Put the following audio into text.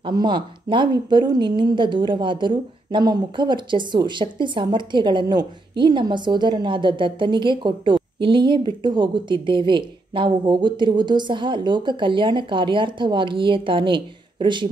ಅಮ್ಮ, ನಾವಿಬ್ಬರೂ ನಿನ್ನಿಂದ ದೂರವಾದರೂ ನಮ್ಮ ಮುಖವರ್ಚಸ್ಸು, ಶಕ್ತಿ ಸಾಮರ್ಥ್ಯಗಳನ್ನು ಈ ನಮ್ಮ ಸೋದರನಾದ ದತ್ತನಿಗೇ ಕೊಟ್ಟು ಇಲ್ಲಿಯೇ ಬಿಟ್ಟು ಹೋಗುತ್ತಿದ್ದೇವೆ. ನಾವು ಹೋಗುತ್ತಿರುವುದು ಸಹ ಲೋಕ ಕಲ್ಯಾಣ ಕಾರ್ಯಾರ್ಥವಾಗಿಯೇ ತಾನೆ. ಋಷಿ.